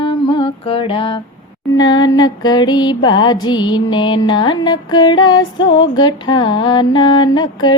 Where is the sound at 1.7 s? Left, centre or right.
Centre.